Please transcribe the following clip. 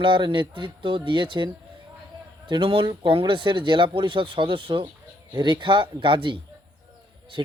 মামলার নেতৃত্ব দিয়েছেন তৃণমূল কংগ্রেসের জেলা পরিষদ সদস্য রেখা গাজী।